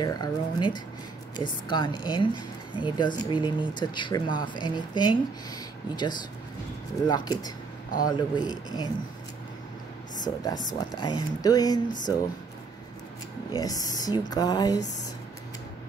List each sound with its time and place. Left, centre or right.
0.0 s a woman's voice: centre
10.5 s speech: left
11.0 s a woman's voice: centre
13.5 s a woman's voice: centre